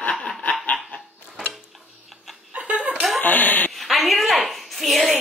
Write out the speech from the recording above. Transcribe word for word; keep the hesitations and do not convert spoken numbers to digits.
I need to like feel it.